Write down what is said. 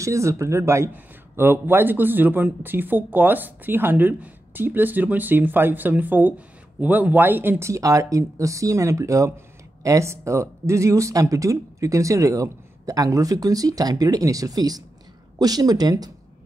Is represented by y is equals to 0.34 cos 300 t plus 0.7574, where y and t are in the same as reduced amplitude, frequency, the angular frequency, time period, initial phase. Question number 10.